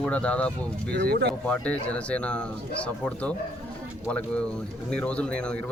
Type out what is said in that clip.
కూడా దాదాపు BJP party Janasena సపోర్ట్తో వాళ్ళకు ఇన్ని రోజులు నేను.